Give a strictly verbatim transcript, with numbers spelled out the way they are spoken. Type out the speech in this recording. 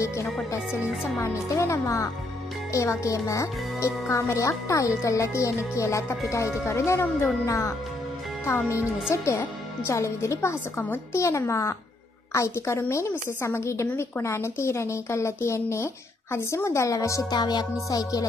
කියන කොටස් වලින් සමන්විත වෙනවා. ඒ වගේම එක් කාමරයක් ටයිල් කරලා තියෙන කියලත් අපිට අයිතිකරු දැනුම් දුන්නා. තව මේ නිවසට ජල විදුලි පහසුකමුත් තියෙනවා. අයිතිකරු මේ නිවස සමග ඉඩම විකුණන්න තීරණය කරලා තියෙන්නේ හදිසි මුදල් අවශ්‍යතාවයක් නිසායි කියලා.